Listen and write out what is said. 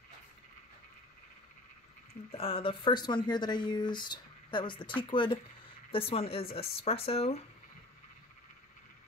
The first one here that I used, that was the Teakwood. This one is Espresso.